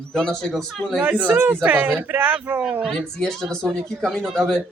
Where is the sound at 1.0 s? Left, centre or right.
Centre.